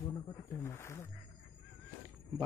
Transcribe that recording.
गर्न कति टाइम लाग्छ होला?